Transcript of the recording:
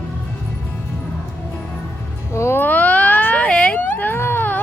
ও এই তো।